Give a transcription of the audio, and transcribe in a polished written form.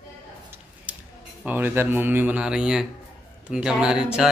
और इधर मम्मी बना रही हैं, तुम क्या बना रही हो? चाय।